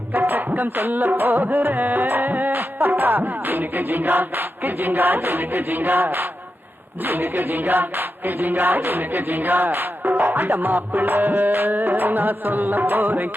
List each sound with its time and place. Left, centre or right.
0.1 s music: right
1.5 s carnatic music: right
1.9 s music: right
2.5 s music: right